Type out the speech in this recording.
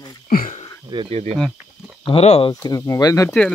ଦିଅ, ଦିଅ, ଦିଅ। ଧର, ମୋବାଇଲ ଧରିଛି।